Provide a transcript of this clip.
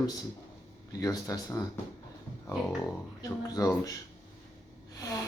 Misin? Bir göstersene. Oo, çok güzel olmuş. Tamam.